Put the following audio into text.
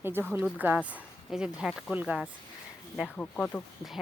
এই যে হলুদ গাছ, এই যে ঘ্যাটকোল গাছ, দেখো কত।